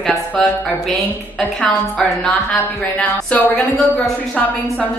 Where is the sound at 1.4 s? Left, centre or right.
Centre.